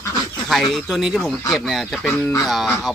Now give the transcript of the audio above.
ไข่ตัวนี้ที่ผมเก็บเนี่ยจะเป็นเอา